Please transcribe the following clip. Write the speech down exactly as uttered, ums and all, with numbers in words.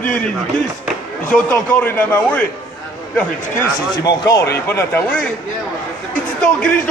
Il dit, Chris, ils ont ton corps est dans ma way. Là, il dit, Chris, il dit, mon corps, il est pas dans ta way. Il dit, ton Chris.